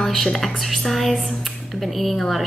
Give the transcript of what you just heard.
I should exercise. I've been eating a lot of